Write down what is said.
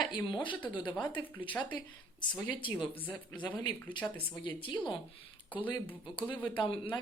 І можете додавати, включати своє тіло, взагалі включати своє тіло, коли ви там.